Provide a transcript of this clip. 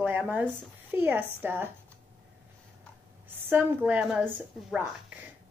Glamma's Fiesta. Some Glammas rock.